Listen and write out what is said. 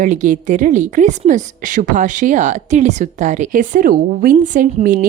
ಗಳಿಗೆ ತೆರಳಿ ಕ್ರಿಸ್ಮಸ್ ಶುಭಾಶಯ ತಿಳಿಸುತ್ತಾರೆ. ಹೆಸರು ವಿನ್ಸೆಂಟ್.